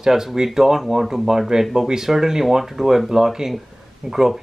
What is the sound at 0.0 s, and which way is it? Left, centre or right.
Speech, centre.